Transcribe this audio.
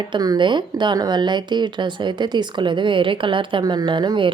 ఉంది. దానివల్ల అయితే ఈ డ్రెస్ అయితే తీసుకోలేదు. వేరే కలర్ తెమ్మన్నాను. వేరే.